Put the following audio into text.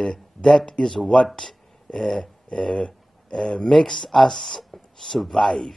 That is what makes us survive.